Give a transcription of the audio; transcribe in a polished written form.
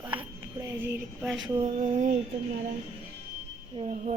આપણે હજી પાછું હવે નહીં તમારા.